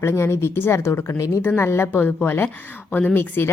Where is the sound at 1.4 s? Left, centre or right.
Left.